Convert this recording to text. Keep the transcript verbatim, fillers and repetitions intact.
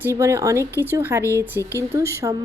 জীবনে অনেক কিছু হারিয়েছি, কিন্তু সম্মান।